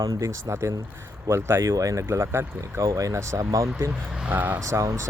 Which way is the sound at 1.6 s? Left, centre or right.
Right.